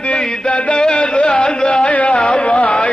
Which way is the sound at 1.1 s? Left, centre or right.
Left.